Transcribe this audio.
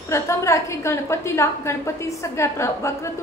प्रथम राखी गणपतीला, गणपती सगळ्या वक्रतुंड.